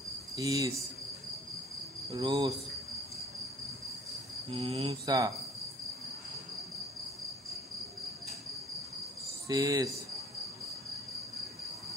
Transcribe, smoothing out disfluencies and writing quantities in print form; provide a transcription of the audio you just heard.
ईस, रोस, मूसा, शेष।